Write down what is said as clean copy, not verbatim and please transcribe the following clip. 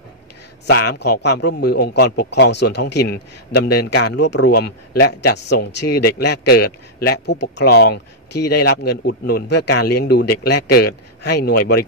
3. ขอความร่วมมือองค์กรปกครองส่วนท้องถิ่นดำเนินการรวบรวมและจัดส่งชื่อเด็กแรกเกิดและผู้ปกครองที่ได้รับเงินอุดหนุนเพื่อการเลี้ยงดูเด็กแรกเกิดให้หน่วยบริ